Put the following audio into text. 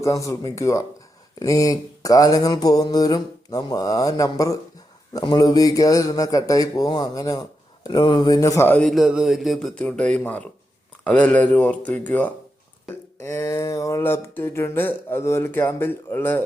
കൊടുക്കാൻ ശ്രമിക്കുക. ഇനി കാലങ്ങൾ പോകുന്തോറും ആ നമ്പർ നമ്മൾ ഉപയോഗിക്കാതിരുന്നാൽ കട്ടായി പോകും. അങ്ങനെ പിന്നെ ഭാവിയിൽ അത് വലിയ ബുദ്ധിമുട്ടായി മാറും. അതെല്ലാവരും ഓർത്ത് വയ്ക്കുക. ഉള്ള അപ്ഡേറ്റ് ഉണ്ട്. അതുപോലെ ക്യാമ്പിൽ ഉള്ള.